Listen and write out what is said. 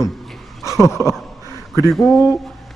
그리고.